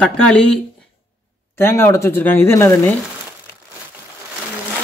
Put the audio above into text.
தக்காளி, தேங்காய் உடச்சி வச்சுருக்காங்க. இது என்ன தண்ணி?